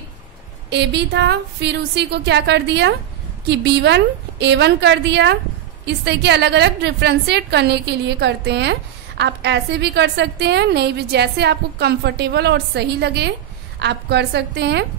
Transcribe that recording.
AB था, फिर उसी को क्या कर दिया कि B1 A1 कर दिया। इस तरह के अलग अलग डिफ्रेंशिएट करने के लिए करते हैं। आप ऐसे भी कर सकते हैं, नहीं भी, जैसे आपको कंफर्टेबल और सही लगे आप कर सकते हैं।